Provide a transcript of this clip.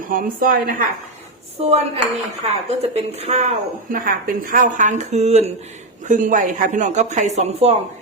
หอมซอยนะคะ ส่วนอันนี้ค่ะก็จะเป็นข้าวนะคะ เป็นข้าวค้างคืน พึ่งไว้ค่ะ พี่น้องกับไข่สองฟอง